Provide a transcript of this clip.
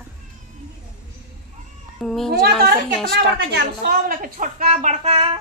मींज मन से कितना बड़का जाल सब लगे, छोटका बड़का।